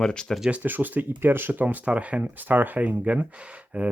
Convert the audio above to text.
46 i pierwszy tom Starhagen.